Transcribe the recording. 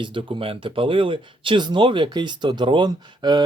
Документи палили, чи знов якийсь то дрон.